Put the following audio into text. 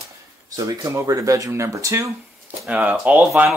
So we come over to bedroom number 2. All vinyl.